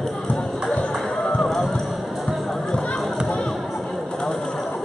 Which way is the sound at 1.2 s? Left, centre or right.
Centre.